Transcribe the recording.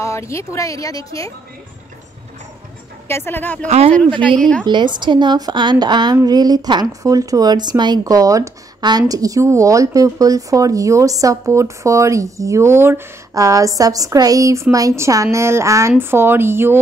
और ये पूरा एरिया देखिए कैसा लगा आप लोगों को I am really blessed enough and I am really thankful towards my God and you all people for your support, for your subscribe my channel and for your.